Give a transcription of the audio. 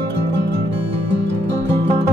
(no speech)